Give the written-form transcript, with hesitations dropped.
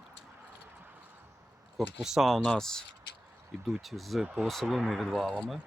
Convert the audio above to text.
Корпуса у нас йдуть з полосовими відвалами.